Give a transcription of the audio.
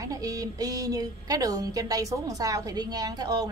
Nó im y như cái đường trên đây xuống làm sao thì đi ngang cái ô.